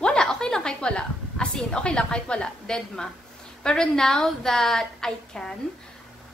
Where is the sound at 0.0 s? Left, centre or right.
Centre.